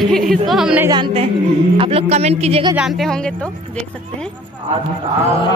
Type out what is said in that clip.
इसको हम नहीं जानते हैं, आप लोग कमेंट कीजिएगा जानते होंगे तो। देख सकते हैं। और।